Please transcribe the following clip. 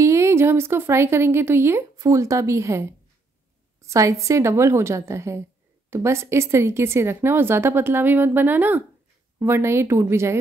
ये जब हम इसको फ्राई करेंगे तो ये फूलता भी है, साइज से डबल हो जाता है। तो बस इस तरीके से रखना और ज़्यादा पतला भी मत बनाना वरना ये टूट भी जाएगा।